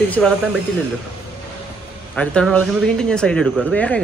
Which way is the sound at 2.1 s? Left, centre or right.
Centre.